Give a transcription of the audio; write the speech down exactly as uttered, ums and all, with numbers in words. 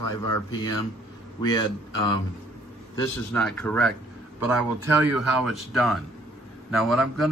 Five R P M. We had, um, this is not correct, but I will tell you how it's done. Now what I'm gonna